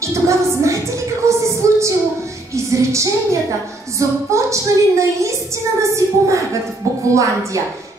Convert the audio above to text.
И тогава знаете ли какво се случило? Изреченията започнали наистина да си помагат в Букволандия.